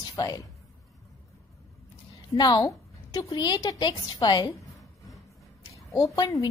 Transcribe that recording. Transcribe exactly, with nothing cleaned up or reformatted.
File. Now, to create a text file, open